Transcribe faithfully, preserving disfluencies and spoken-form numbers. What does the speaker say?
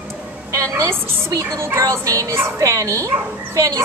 And this sweet little girl's name is Fanny. Fanny's